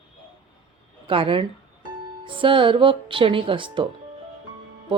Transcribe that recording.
कारण सर्व क्षणिक असतो.